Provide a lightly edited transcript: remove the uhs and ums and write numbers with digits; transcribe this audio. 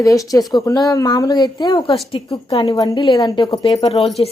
Waste చేసుకోకుండా మామూలుగా అయితే ఒక స్టిక్ కానివ్వండి, లేదంటే ఒక పేపర్ రోల్ చేసి.